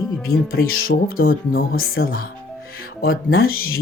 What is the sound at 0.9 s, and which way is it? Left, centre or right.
Speech, left.